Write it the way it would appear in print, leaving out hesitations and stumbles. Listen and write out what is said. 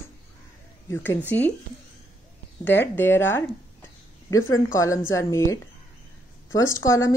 You can see that there are different columns are made. First column